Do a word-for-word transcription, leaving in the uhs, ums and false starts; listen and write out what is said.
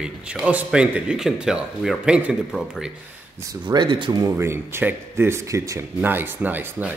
Just painted, you can tell we are painting the property. It's ready to move in. Check this kitchen. Nice, nice, nice.